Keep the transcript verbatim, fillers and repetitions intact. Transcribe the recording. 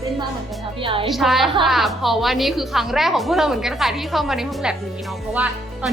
เต้นมากเหมือนกันค่ะพี่ไอ ใช่ค่ะ เพราะว่านี่คือครั้งแรกของพวกเราเหมือนกันค่ะที่เข้ามาในห้องแลบนี้เนาะ เพราะว่าตอน